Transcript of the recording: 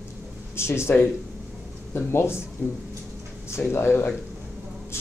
She said the most, say like.